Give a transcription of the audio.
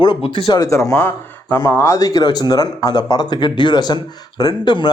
கூட புத்திசாலித்தனமாக நம்ம ஆதிக் ரவிச்சந்திரன் அந்த படத்துக்கு டியூரேஷன் 2 மணி.